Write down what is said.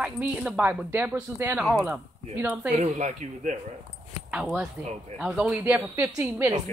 Like me in the Bible, Deborah, Susanna, all of them. Yeah. You know what I'm saying? But it was like you were there, right? I was there. Okay. I was only there for 15 minutes.